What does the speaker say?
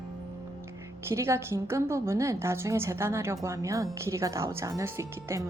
길이가 긴 끈 부분은 나중에 재단하려고 하면 길이가 나오지 않을 수 있기 때문에.